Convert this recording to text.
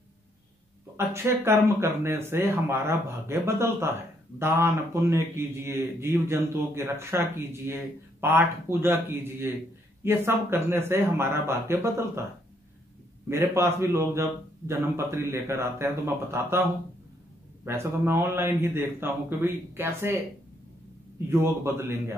तो अच्छे कर्म करने से हमारा भाग्य बदलता है। दान पुण्य कीजिए, जीव जंतुओं की रक्षा कीजिए, पाठ पूजा कीजिए, ये सब करने से हमारा भाग्य बदलता है। मेरे पास भी लोग जब जन्म पत्री लेकर आते हैं तो मैं बताता हूं, वैसे तो मैं ऑनलाइन ही देखता हूं कि भाई कैसे योग बदलेंगे।